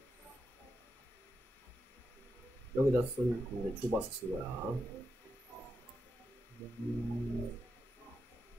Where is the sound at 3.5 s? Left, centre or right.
Left.